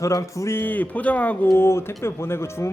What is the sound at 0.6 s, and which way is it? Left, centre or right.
Speech, left.